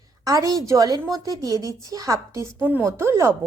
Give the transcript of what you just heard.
আর এই জলের মধ্যে দিয়ে দিচ্ছি হাফ টিস্পুন মতো লবণ।